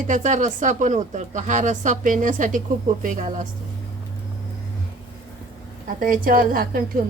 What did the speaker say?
त्याचा रस्सा पण उतरतो. हा रस्सा पिण्यासाठी खूप उपयोगाला असतो. आता याच्यावर झाकण ठेवून.